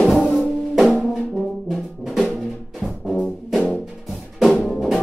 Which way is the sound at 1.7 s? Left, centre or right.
Centre.